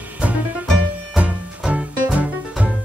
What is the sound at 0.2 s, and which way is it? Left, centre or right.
Music, right.